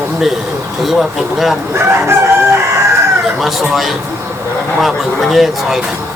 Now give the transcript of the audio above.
ผมนี่ถือว่าเป็นงานลูกหลานของ ที่ได้มาซอย มาเบิ่งมาแย่งซอยกัน